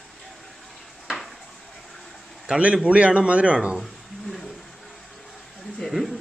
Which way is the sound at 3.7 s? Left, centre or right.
Centre.